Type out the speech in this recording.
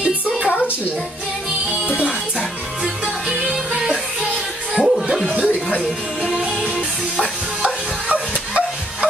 It's so catchy. Oh, they're big, honey.